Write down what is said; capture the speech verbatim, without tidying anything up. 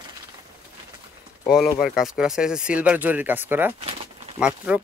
All over কাজ করা আছে, সিলভার জরির কাজ করা, মাত্র।